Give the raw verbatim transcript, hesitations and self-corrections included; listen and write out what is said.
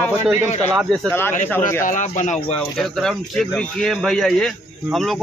पर तो एकदम तालाब जैसा तालाब जैसा हो गया, तालाब बना हुआ है उधर। एक राउंड चेक भी किए हैं भैया, ये हम लोग।